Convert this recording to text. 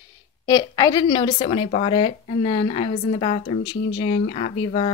I didn't notice it when I bought it, and then I was in the bathroom changing at Viva.